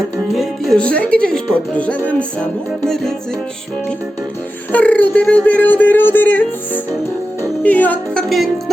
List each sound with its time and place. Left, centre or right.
0.3 s music: centre
0.8 s music: left
2.8 s music: centre
4.7 s speech: left
7.6 s music: left
8.3 s music: centre